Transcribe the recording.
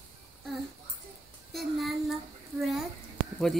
Banana bread. What do